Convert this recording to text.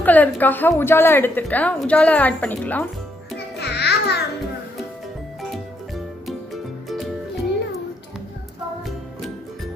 கலருக்காக உஜாலா எடுத்திருக்கேன். உஜாலா ஆட் பண்ணிக்கலாம்.